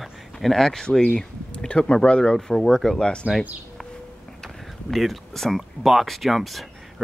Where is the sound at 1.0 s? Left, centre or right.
Left.